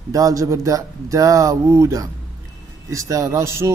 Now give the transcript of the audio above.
دال زبر دا، داوود. ئێستا.